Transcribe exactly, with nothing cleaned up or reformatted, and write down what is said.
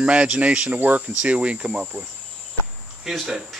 Imagination to work and see what we can come up with. Here's that.